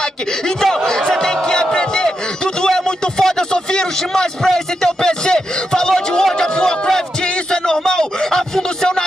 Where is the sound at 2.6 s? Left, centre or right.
Centre.